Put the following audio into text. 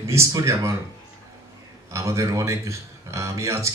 Miss করি আমাদের অনেক। আমি আজকে।